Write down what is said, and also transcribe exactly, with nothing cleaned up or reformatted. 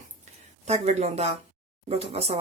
Tak wygląda gotowa sałatka.